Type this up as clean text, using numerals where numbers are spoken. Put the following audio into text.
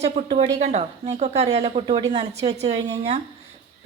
പുട്ടുപൊടി കണ്ടോ, നിങ്ങൾക്കൊക്കെ അറിയാലോ, പുട്ടുപൊടി നനച്ച് വെച്ച് കഴിഞ്ഞ് കഴിഞ്ഞാൽ.